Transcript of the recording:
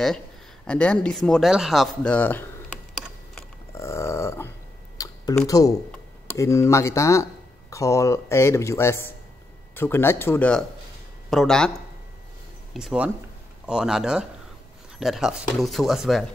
Okay, and then this model have the Bluetooth in Makita called AWS to connect to the product, this one or another that have Bluetooth as well.